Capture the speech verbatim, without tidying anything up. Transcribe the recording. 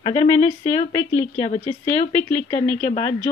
अगर मैंने सेव पे क्लिक किया बच्चे, सेव पे क्लिक करने के बाद जो।